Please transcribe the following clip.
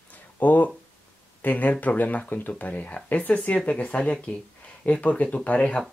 O tener problemas con tu pareja. Este 7 que sale aquí es porque tu pareja